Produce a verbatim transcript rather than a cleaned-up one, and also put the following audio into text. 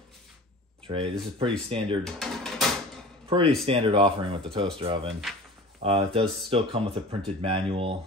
Tray. This is pretty standard, pretty standard offering with the toaster oven. Uh, it does still come with a printed manual.